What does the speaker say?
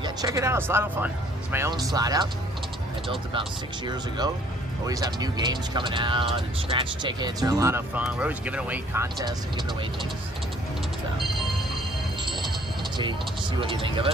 Yeah, check it out. It's a lot of fun. It's my own slot app I built about 6 years ago. Always have new games coming out, and scratch tickets are a lot of fun. We're always giving away contests and giving away things. So, see what you think of it.